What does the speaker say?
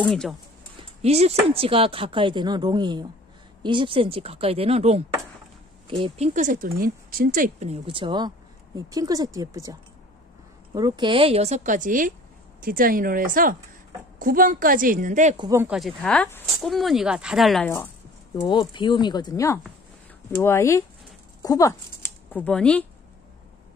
롱이죠. 20cm가 가까이 되는 롱이에요. 20cm 가까이 되는 롱. 핑크색도 진짜 이쁘네요. 그쵸? 이 핑크색도 예쁘죠? 이렇게 6가지 디자인으로 해서 9번까지 있는데 9번까지 다 꽃무늬가 다 달라요. 요 비움이거든요. 요 아이 9번. 9번이.